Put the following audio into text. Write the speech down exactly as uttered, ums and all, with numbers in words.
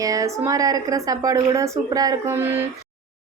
சுமாராக இருக்கிற சாப்பாடு கூட சூப்பராக இருக்கும்.